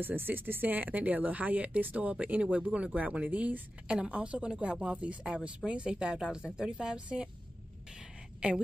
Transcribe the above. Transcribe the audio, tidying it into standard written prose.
$60. I think they're a little higher at this store, but anyway, we're going to grab one of these. And I'm also going to grab one of these Irish Springs. They $5.35. And we